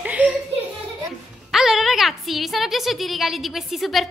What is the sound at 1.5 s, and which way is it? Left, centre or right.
A woman's voice, centre.